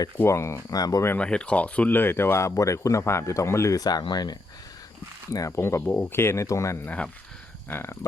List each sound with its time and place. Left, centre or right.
0.3 s speech: left
0.7 s speech: left
1.2 s speech: centre; by 4.4 s left
5.3 s speech: left
5.5 s speech: left
6.8 s speech: centre
7.7 s speech: left